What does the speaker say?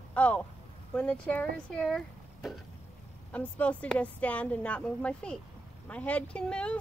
Oh, when the chair is here, I'm supposed to just stand and not move my feet. My head can move.